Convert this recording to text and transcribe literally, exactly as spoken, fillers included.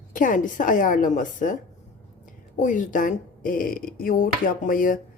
Kendisi ayarlaması. O yüzden e, yoğurt yapmayı